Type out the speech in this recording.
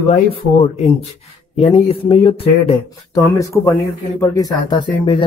By 4 inch, यानी इसमें जो थ्रेड है तो हम इसको वर्नियर कैलिपर की सहायता से ही मेजर।